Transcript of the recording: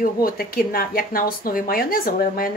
Його таким, як на основі майонезу, але майонез.